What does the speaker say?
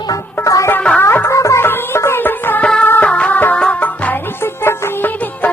పరమాత్మని తెలుసా? పరిశుద్ధ జీవితం.